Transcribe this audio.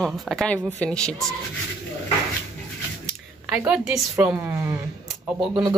I can't even finish it. I got this from Ogbogonogo.